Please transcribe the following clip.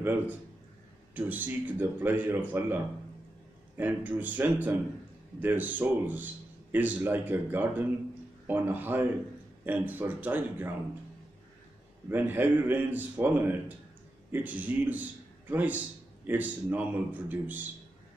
Wealth to seek the pleasure of Allah and to strengthen their souls is like a garden on a high and fertile ground. When heavy rains fall on it, it yields twice its normal produce.